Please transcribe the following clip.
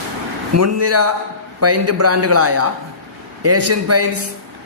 മുൻനിര paint ബ്രാൻഡുകളായ Asian paints,